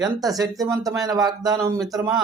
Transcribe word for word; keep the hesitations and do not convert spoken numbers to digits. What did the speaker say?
ఎంత శక్తివంతమైన వాగ్దానం మిత్రమా!